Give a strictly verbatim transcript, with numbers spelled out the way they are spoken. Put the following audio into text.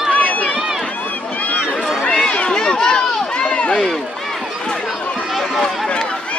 Man.